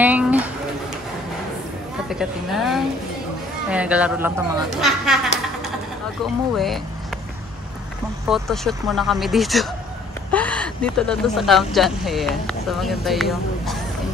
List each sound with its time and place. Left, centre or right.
0.0 s a sound: centre
2.0 s speech: centre
6.5 s speech: centre
8.3 s speech: centre